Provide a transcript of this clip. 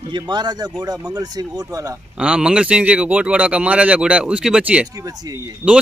ये महाराजा घोड़ा मंगल सिंह ओटवाला। हाँ, मंगल सिंह जी का गोटवाड़ा का महाराजा घोड़ा, उसकी बच्ची है। उसकी बच्ची है ये। 2